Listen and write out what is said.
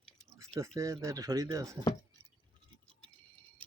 আস্তে আস্তে এটা সরিয়ে দেওয়া আছে।